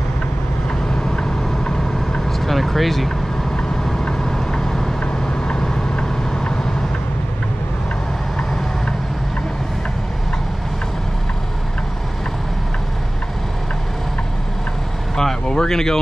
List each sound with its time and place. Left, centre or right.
0.8 s vehicle: centre
2.2 s vehicle: centre
4.2 s vehicle: centre
15.1 s a sound: centre